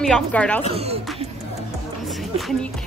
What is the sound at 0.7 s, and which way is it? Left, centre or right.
Speech, centre.